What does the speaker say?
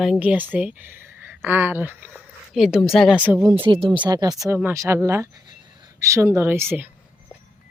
ভাঙ্গি আছে। আর এই দুমসা গাছও বুনছি, দুমসা গাছও মাশাল্লাহ সুন্দর হয়েছে।